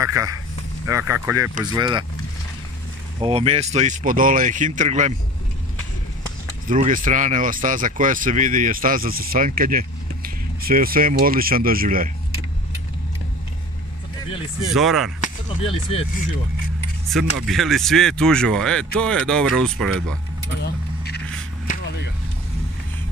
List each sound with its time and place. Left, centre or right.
0.0 s speech: centre
3.2 s speech: centre
6.7 s speech: right
14.7 s speech: centre
15.1 s speech: centre
17.1 s speech: centre
20.6 s keys jangling: left